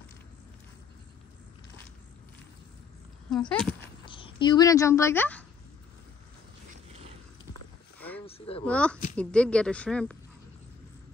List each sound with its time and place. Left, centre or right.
3.3 s speech: centre
4.0 s speech: centre
8.3 s speech: centre
8.6 s speech: centre